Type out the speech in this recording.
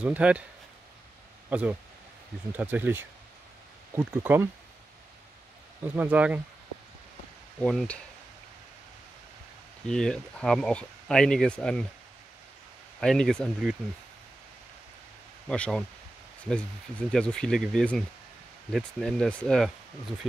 Gesundheit. Also die sind tatsächlich gut gekommen, muss man sagen. Und die haben auch einiges an Blüten. Mal schauen. Es sind ja so viele gewesen. Letzten Endes so viele.